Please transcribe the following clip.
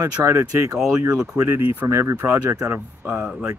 To try to take all your liquidity from every project out of like